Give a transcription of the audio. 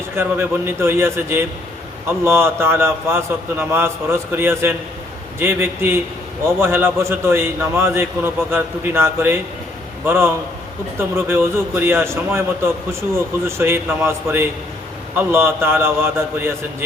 পরিষ্কারভাবে বর্ণিত হইয়াছে যে আল্লাহ তাআলা পাঁচ ওয়াক্ত নামাজ ফরজ করিয়াছেন। যে ব্যক্তি অবহেলাবশত এই নামাজে কোনো প্রকার ত্রুটি না করে, বরং উত্তমরূপে অজু করিয়া সময় মতো খুশু ও খুজুর সহিত নামাজ পড়ে, আল্লাহ তাআলা ওয়াদা করিয়াছেন যে।